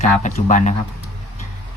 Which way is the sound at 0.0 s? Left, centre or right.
Centre.